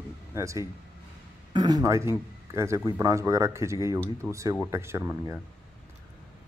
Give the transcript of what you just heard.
ऐसे ही I think ऐसे कोई ब्रांच वगैरह खिंच गई होगी तो उससे वो टेक्सचर बन गया।